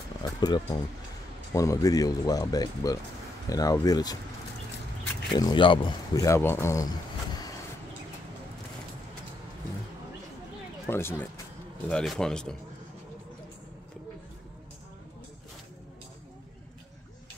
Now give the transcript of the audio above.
I put it up on one of my videos a while back, but in our village in Oyaba, we have a punishment. That's how they punish them.